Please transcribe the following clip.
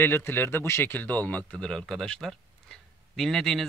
Belirtileri de bu şekilde olmaktadır arkadaşlar. Dinlediğiniz